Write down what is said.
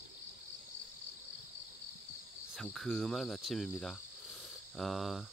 상큼한 아침입니다.